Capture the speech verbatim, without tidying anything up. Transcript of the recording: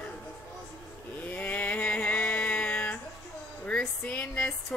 Yeah. We're seeing this.